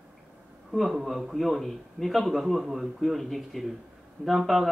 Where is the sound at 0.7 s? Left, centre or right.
Centre.